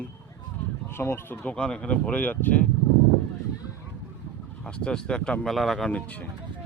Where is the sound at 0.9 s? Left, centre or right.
Left.